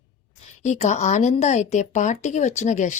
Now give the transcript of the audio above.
ఇక ఆనంద అయితే పార్టీకి వచ్చిన గెస్ట్.